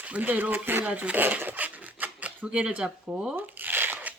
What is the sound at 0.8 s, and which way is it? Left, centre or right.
Speech, right.